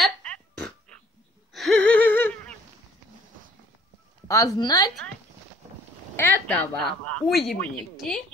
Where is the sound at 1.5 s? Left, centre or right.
Centre.